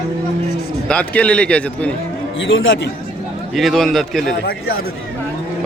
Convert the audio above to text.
दात केलेले का याच्यात कोणी? ही दोन जाती. हिने दोन दात केलेले. बाकीचे आदत.